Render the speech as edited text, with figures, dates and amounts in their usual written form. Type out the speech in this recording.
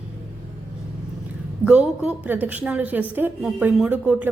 గోవుకు ప్రదక్షిణాలు చేస్తే 33 కోట్ల.